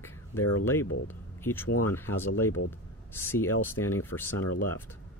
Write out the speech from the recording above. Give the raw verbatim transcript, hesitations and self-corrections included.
They're labeled. Each one has a labeled C L standing for center left.